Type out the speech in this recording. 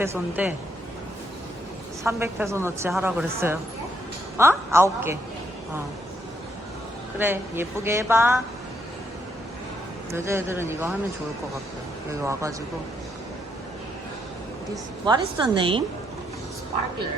페소인데 300페소너치 하라 그랬어요. 어? 9개. 어. 그래, 예쁘게 해봐. 여자애들은 이거 하면 좋을 것 같아요. 여기 와가지고. What is the name? Sparkler.